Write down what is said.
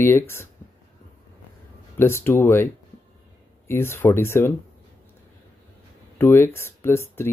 3x plus 2y is 47. 2x plus 3.